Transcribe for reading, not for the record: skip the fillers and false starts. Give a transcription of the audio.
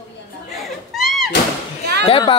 ¿Qué pasó?